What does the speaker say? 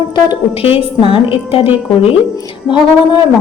মুহূৰ্তত উঠি স্নান ইত্যাদি কৰি ভগৱানৰ।